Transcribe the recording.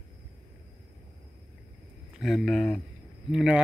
And, you know,